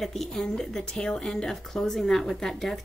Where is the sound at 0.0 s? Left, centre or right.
Centre.